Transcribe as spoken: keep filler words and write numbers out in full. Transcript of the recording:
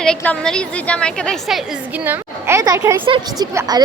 Reklamları izleyeceğim arkadaşlar. Üzgünüm. Evet arkadaşlar, küçük bir ara.